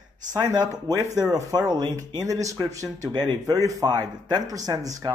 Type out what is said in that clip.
Sign up with the referral link in the description to get a verified 10% discount.